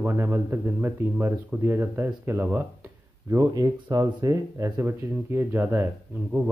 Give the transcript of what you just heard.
1 ml तक दिन में 3 बार इसको दिया जाता है। इसके अलावा जो 1 साल से ऐसे बच्चे जिनकी एज ज़्यादा है उनको।